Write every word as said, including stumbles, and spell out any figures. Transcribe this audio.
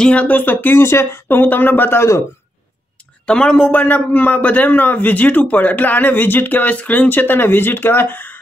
જી હા દોસ્તો, કયું છે તો હું તમને બતાવી દઉં. તમારા મોબાઈલના બધા એમના વિઝિટ ઉપર, એટલે આને વિઝિટ કહેવાય, સ્ક્રીન છે તેને વિઝિટ કહેવાય.